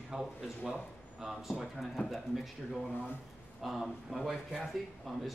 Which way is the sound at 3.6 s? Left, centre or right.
Centre.